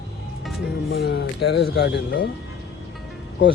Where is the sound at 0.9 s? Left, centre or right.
Left.